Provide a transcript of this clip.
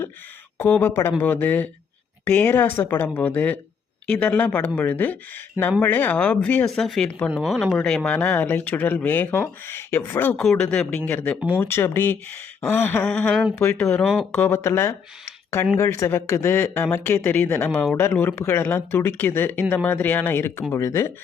கோபப்படும் போது, பேராசைப்படும் போது, இதெல்லாம் படும் பொழுது நம்மளே ஆப்வியஸாக ஃபீல் பண்ணுவோம். நம்மளுடைய மன அலைச்சுழல் வேகம் எவ்வளோ கூடுது அப்படிங்கிறது. மூச்சு அப்படி ஆஹான்னு போயிட்டு வரும் கோபத்தில், கண்கள் சிவக்குது, நமக்கே தெரியுது, நம்ம உடல் உறுப்புகளெல்லாம் துடிக்குது. இந்த மாதிரியான இருக்கும் பொழுது.